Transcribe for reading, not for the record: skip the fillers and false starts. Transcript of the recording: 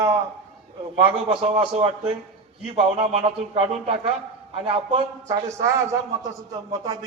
मागं बसावं असं वाटतंय. ही भावना मनातून काढून टाका आणि आपण 6,500 मताधिक्याने.